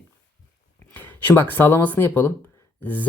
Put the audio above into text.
Şimdi bak sağlamasını yapalım. Z.